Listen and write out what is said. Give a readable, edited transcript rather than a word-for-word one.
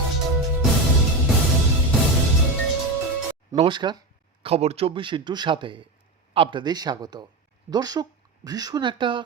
নমস্কার, খবর 24x7 আপনাদের স্বাগত। দর্শক, ভীষণ একটা